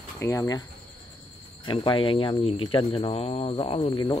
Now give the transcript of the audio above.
Anh em nhé. Em quay anh em nhìn cái chân cho nó rõ luôn cái lỗi.